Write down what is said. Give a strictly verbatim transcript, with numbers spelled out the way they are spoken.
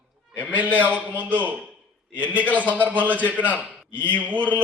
MLA అవ్వకముందు ఎన్నికల సందర్భంలో చెప్పినాను, ఈ ఊరిలో.